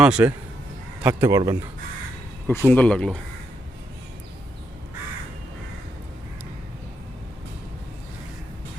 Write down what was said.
আসে থাকতে পারবেন। খুব সুন্দর লাগলো।